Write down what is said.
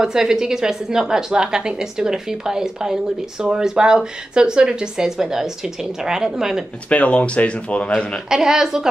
So for Diggers Rest, there's not much luck. I think they've still got a few players playing a little bit sore as well. So it sort of just says where those two teams are at the moment. It's been a long season for them, hasn't it? It has. Look,